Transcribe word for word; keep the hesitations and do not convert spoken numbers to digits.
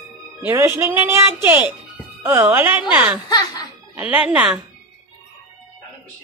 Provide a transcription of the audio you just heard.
Ni-wrestling na ni Ache. Oh, wala na. Wala na.